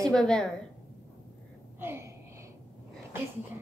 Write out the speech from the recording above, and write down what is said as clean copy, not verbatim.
Rivera.